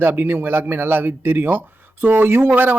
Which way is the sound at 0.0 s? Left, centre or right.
Right.